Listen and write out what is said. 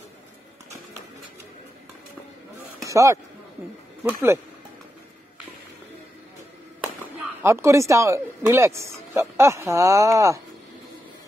Shot, good play. Out করিস না, relax. আহা।